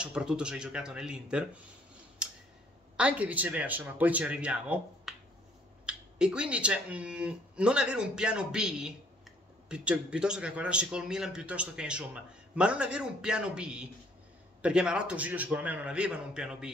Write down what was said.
Soprattutto se hai giocato nell'Inter, anche viceversa, ma poi ci arriviamo. E quindi cioè, non avere un piano B, cioè, piuttosto che accordarsi col Milan, piuttosto che insomma, ma non avere un piano B, perché Marotta e Ausilio secondo me non avevano un piano B.